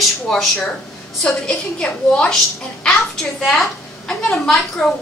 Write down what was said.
Dishwasher so that it can get washed, and after that I'm going to microwave.